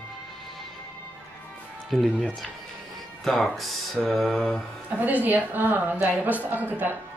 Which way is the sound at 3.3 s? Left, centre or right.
Centre.